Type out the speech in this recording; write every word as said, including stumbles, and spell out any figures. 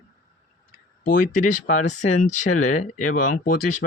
পঁয়ত্রিশ পার্সেন্ট ছেলে এবং পঁচিশ।